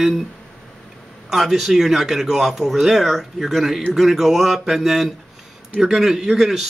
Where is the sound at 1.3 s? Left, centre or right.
Centre.